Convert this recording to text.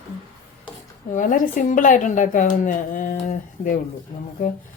വളരെ സിമ്പിളായിട്ട് ഉണ്ടാക്കാവുന്ന ഇതേ ഉള്ളൂ നമുക്ക്.